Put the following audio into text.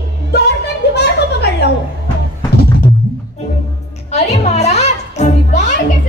दौड़कर दीवार को पकड़ लाऊं। अरे महाराज, दीवार कैसे?